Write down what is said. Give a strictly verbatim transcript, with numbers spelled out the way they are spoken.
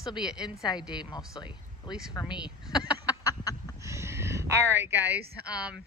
This will be an inside day mostly, at least for me. All right, guys. Um,